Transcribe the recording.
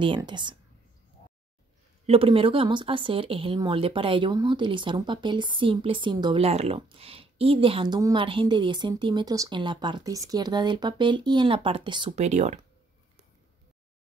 Lo primero que vamos a hacer es el molde. Para ello vamos a utilizar un papel simple sin doblarlo y dejando un margen de 10 centímetros en la parte izquierda del papel y en la parte superior.